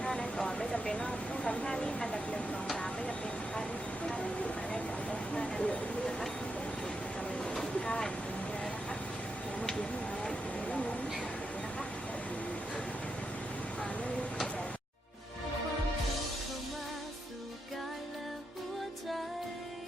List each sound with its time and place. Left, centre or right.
0.0 s vehicle: left
0.7 s speech: left
1.6 s vehicle: left
5.3 s a sound: left
7.7 s vehicle: left
10.7 s vehicle: left